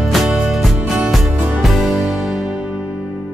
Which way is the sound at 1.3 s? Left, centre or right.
Right.